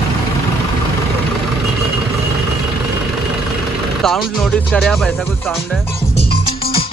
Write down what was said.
Sound notice करें आप, ऐसा कुछ साउंड है।